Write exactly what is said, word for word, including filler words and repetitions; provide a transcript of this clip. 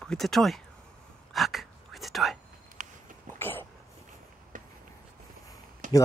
Go get the toy. Huck, go get the toy. Go get it. You